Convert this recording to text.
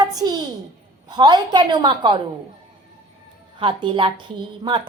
আছি, ভয় কেন মা করো? হাতে লাঠি, মাথা।